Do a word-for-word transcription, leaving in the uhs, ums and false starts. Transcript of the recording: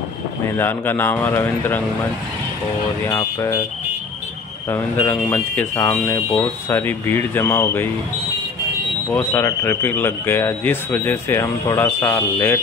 मैदान का नाम है रविंद्र रंगमंच और यहाँ पर रविंद्र रंगमंच के सामने बहुत सारी भीड़ जमा हो गई, बहुत सारा ट्रैफिक लग गया, जिस वजह से हम थोड़ा सा लेट।